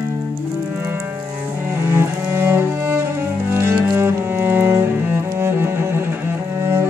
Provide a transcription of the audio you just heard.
(no speech)